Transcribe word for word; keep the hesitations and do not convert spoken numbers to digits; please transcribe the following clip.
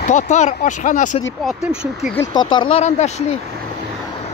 Татар ашханасы дип атыйм, чөнки гел татарлар анда эшли.